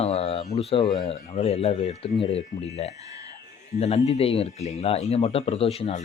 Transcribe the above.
முழுசாக நம்மளால் எல்லா இடத்துக்கும் எடுக்க முடியல. இந்த நந்தி தெய்வம் இருக்குது இல்லைங்களா, இங்கே மட்டும் பிரதோஷ நாள்.